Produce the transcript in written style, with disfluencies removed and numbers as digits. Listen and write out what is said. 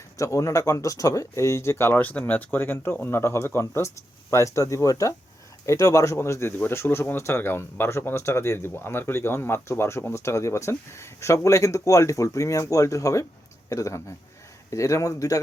তো ওড়নাটা কন্ট্রাস্ট হবে, এই যে কালারের সাথে ম্যাচ করে কিন্তু ওড়নাটা হবে কন্ট্রাস্ট। প্রাইসটা দিব এটাও 1250 দিয়ে দিব। এটা 1650 টাকার গাউন, 1250 টাকা দিয়ে দিব। আনারকলি গাউন মাত্র 1250 টাকা দিয়ে পাচ্ছেন। সবগুলাই কিন্তু quality full, premium কোয়ালিটির হবে। এটা দেখেন, হ্যাঁ, এই যে এটার মধ্যে দুইটা।